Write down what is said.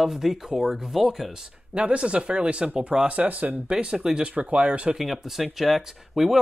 Of the Korg Volcas. Now this is a fairly simple process and basically just requires hooking up the sync jacks. We will